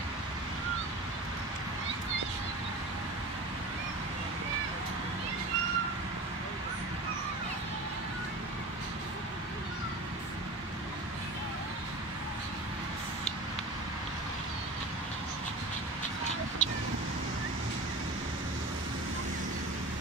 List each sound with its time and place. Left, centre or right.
16.6 s vehicle: left